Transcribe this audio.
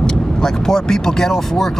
Like poor people get off work.